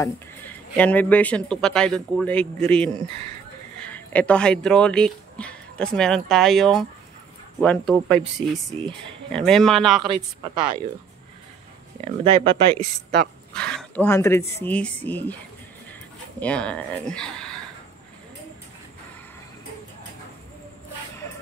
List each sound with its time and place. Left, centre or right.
0.0 s speech: centre
8.2 s speech: centre
9.3 s speech: centre
10.0 s a woman's voice: centre
12.0 s speech: right
13.5 s speech: centre
16.3 s speech: centre